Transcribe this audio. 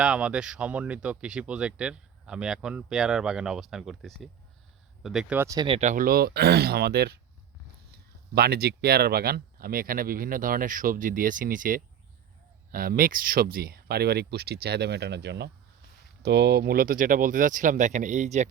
আমাদের সমন্বিত কৃষি প্রজেক্টের আমি এখন পেয়ারার বাগানে অবস্থান করতেছি। তো দেখতে পাচ্ছেন এটা হলো আমাদের বাণিজ্যিক পেয়ারার বাগান। আমি এখানে বিভিন্ন ধরনের সবজি দিয়েছি নিচে, মিক্সড সবজি, পারিবারিক পুষ্টির চাহিদা মেটানোর জন্য। তো মূলত যেটা বলতে চাচ্ছিলাম, দেখেন এই যে।